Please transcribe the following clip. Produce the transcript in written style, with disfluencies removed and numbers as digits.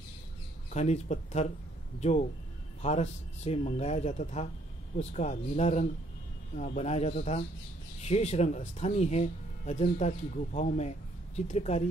खनिज पत्थर जो फारस से मंगाया जाता था उसका नीला रंग बनाया जाता था। शेष रंग स्थानीय है। अजंता की गुफाओं में चित्रकारी।